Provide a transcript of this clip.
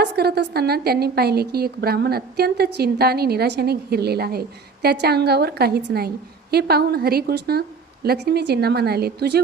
करत असताना त्यांनी पाहिले की एक ब्राह्मण अत्यंत चिंता आणि निराशेने घेरलेला आहे. त्याच्या अंगावर काहीच नाही. हे पाहून हरिकृष्ण लक्ष्मीजींना म्हणाले, तुझे